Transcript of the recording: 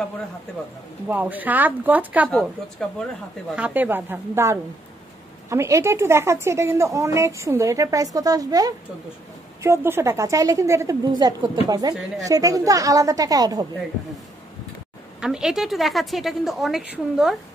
কাপড়ের হাতে বাঁধা। ওয়াও, 7 গজ কাপড়, 7 গজ কাপড়ের হাতে বাঁধা, হাতে বাঁধা, দারুণ। আমি এটা একটু দেখাচ্ছি, এটা কিন্তু অনেক সুন্দর। এটার প্রাইস কত আসবে? 1400 টাকা। 1400 টাকা। চাইলে কিন্তু এটাতে ব্লুজ অ্যাড করতে পারবেন, সেটা কিন্তু আলাদা টাকা অ্যাড হবে। আমি এটা একটু দেখাচ্ছি, এটা কিন্তু অনেক সুন্দর।